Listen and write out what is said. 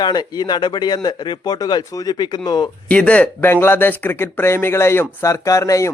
ഈ നടപടിയെന്ന് റിപ്പോർട്ടുകൾ സൂചിപ്പിക്കുന്നു. ഇത് ബംഗ്ലാദേശ് ക്രിക്കറ്റ് പ്രേമികളെയും സർക്കാരിനെയും